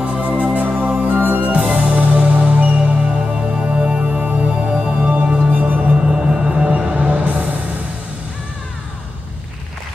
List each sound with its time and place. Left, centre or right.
0.0 s music: right
0.8 s music: right
1.1 s music: right
5.2 s music: right
5.5 s music: right
5.9 s music: right